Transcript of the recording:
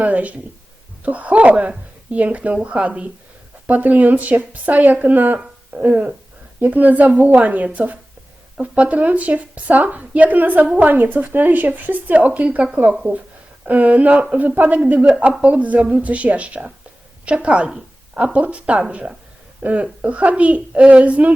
Znaleźli. To chore, jęknął Hadi, wpatrując się w psa jak na zawołanie, cofnęli się wszyscy o kilka kroków, na wypadek, gdyby Aport zrobił coś jeszcze. Czekali. Aport także. Hadi znudził.